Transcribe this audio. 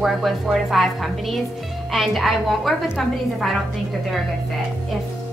Work with 4 to 5 companies, and I won't work with companies if I don't think that they're a good fit. If